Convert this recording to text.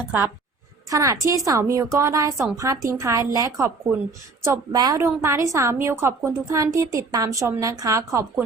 ครับ ขณะที่สาวมิวก็ได้ส่งภาพทิ้งท้ายและขอบคุณ จบแล้วดวงตาที่สาวมิวขอบคุณทุกท่านที่ติดตามชมนะคะ ขอบคุณ